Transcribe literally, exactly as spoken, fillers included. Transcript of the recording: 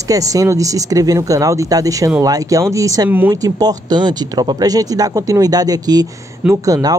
Esquecendo de se inscrever no canal, de estar deixando o like, é onde isso é muito importante, tropa, pra gente dar continuidade aqui no canal.